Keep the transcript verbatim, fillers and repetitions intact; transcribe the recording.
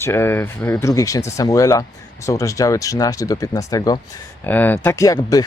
W drugiej księdze Samuela, są rozdziały trzynaście do piętnaście. Tak jakby